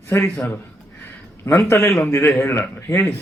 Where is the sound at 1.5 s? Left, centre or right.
Left.